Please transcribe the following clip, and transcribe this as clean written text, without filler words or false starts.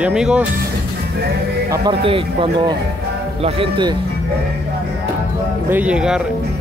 Y amigos, aparte cuando la gente ve llegar